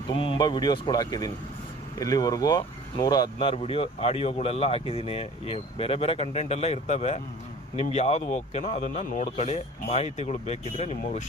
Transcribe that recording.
ತುಂಬ ವಿಡಿಯೋಸ್ಗಳು ಹಾಕಿದ್ದೀನಿ. ಇಲ್ಲಿವರೆಗೂ 116 ವಿಡಿಯೋ ಆಡಿಯೋಗಳೆಲ್ಲ ಹಾಕಿದ್ದೀನಿ. ಈ ಬೇರೆ ಬೇರೆ ಕಂಟೆಂಟ್ ಎಲ್ಲ ಇರ್ತವೆ. ನಿಮ್ಗೆ ಯಾವ್ದು ಓಕೆನೋ ಅದನ್ನು ನೋಡ್ಕೊಳ್ಳಿ. ಮಾಹಿತಿಗಳು ಬೇಕಿದ್ರೆ ನಿಮ್ಮವರು.